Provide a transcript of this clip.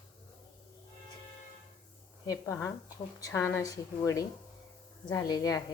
हे पहा, खूप छान अशी ही वडी झालेली आहे.